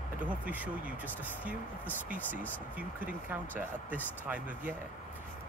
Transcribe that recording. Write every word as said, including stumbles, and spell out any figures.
And to hopefully show you just a few of the species you could encounter at this time of year.